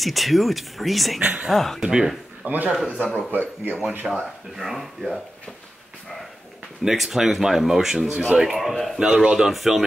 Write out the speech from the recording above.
62, it's freezing. Oh, the beer. I'm going to try to put this up real quick and get one shot. The drone? Yeah. All right, cool. Nick's playing with my emotions. He's like, now that we're all done filming,